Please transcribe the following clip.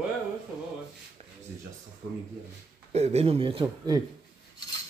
Ouais, ça va, ouais. C'est déjà 100 fois mieux qu'hier. Eh ben non, mais attends. Eh.